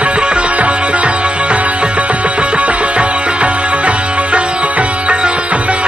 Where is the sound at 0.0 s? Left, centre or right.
Right.